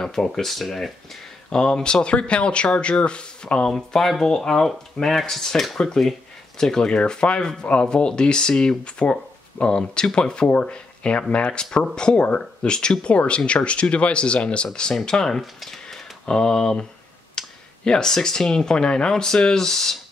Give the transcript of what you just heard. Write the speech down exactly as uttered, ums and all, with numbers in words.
Focus today. Um, so three panel charger, um, five volt out max. Let's take quickly take a look here. five uh, volt D C, four, um, two point four amp max per port. There's two ports. You can charge two devices on this at the same time. Um, yeah, sixteen point nine ounces.